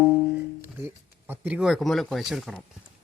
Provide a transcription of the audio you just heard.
ഇത് പത്തിരിക്ക് കുഴക്കുമ്പോൾ കുഴച്ചെടുക്കണം.